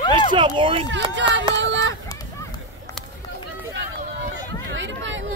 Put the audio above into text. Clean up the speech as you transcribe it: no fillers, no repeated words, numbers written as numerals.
Nice job, Lauren. Good job, Lola. Way to fight, Lola.